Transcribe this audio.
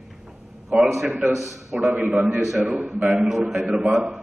Call centres కూడా వీళ్ళు run చేశారు బెంగళూరు, హైదరాబాద్.